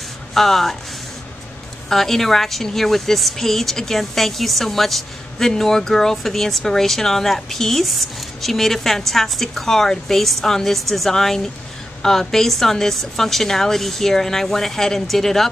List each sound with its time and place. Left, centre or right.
0.3 s speech: centre
1.9 s a woman's voice: centre